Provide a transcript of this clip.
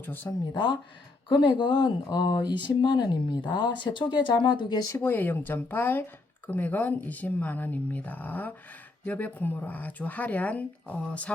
좋습니다. 금액은 20만원입니다. 세초개 자마 2개 15에 0.8, 금액은 20만원입니다. 여배품으로 아주 화려한.